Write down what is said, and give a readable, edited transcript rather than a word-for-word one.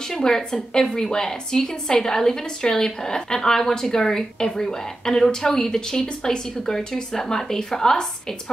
Where it's an everywhere. So you can say that I live in Australia, Perth, and I want to go everywhere. And it'll tell you the cheapest place you could go to. So that might be for us, it's